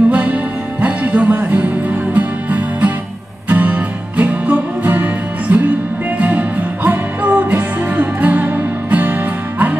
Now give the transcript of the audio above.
に立ち止まる。結婚するって本当ですか？あな